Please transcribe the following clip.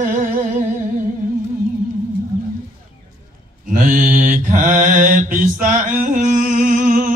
នៃខែពិសាខ។